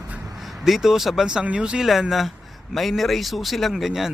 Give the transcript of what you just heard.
Dito sa bansang New Zealand na may niraise ho silang ganyan.